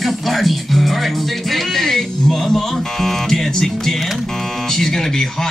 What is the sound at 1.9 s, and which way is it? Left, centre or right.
Speech, centre.